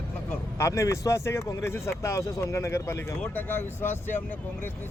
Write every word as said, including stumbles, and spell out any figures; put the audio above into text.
કરો. આપને વિશ્વાસ છે કે કોંગ્રેસની સત્તા આવશે સોનગઢ નગરપાલિકામાં? સો ટકા વિશ્વાસ છે અમને કોંગ્રેસની.